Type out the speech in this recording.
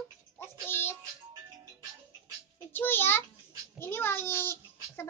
Kita squeeze. Lucu ya. Ini wangi.